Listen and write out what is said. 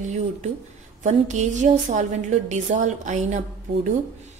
1 kg of సాల్వెంట్లో dissolve అయినప్పుడు.